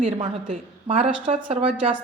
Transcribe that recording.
निर्माण होते. महाराष्ट्रात सर्वात जास्त.